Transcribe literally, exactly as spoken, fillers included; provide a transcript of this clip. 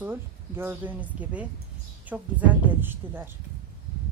Gördüğünüz gibi çok güzel geliştiler.